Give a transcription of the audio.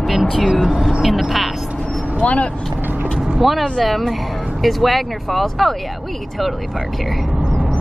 Been to in the past. One of them is Wagner Falls. Oh yeah, we could totally park here.